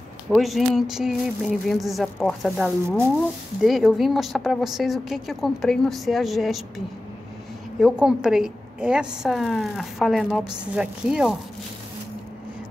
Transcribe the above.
Oi, gente, bem-vindos à Porta da Lu. Eu vim mostrar para vocês o que que eu comprei no Ceagesp. Eu comprei essa Phalaenopsis aqui, ó.